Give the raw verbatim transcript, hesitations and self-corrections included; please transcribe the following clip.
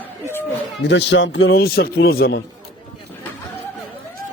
Üç bir. Bir de şampiyon olursak dur o zaman.